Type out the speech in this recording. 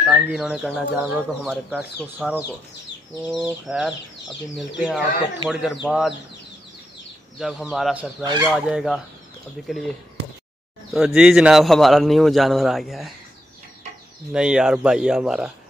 तंग इन्होंने करना जानवरों को, हमारे पेट्स को, सारों को। तो खैर अभी मिलते हैं आपको थोड़ी देर बाद जब हमारा सरप्राइज़ आ जाएगा। तो अभी के लिए तो जी जनाब हमारा न्यू जानवर आ गया है। नहीं यार भाई हमारा।